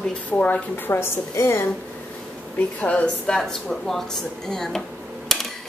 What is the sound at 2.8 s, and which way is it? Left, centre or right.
Speech, centre.